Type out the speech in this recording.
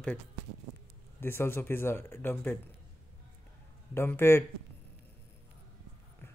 It. This also pizza. Dump it. Dump it.